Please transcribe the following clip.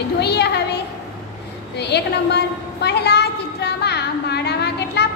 જોઈએ હવે તો 1 નંબર, પહેલા ચિત્રમાં માળામાં કેટલા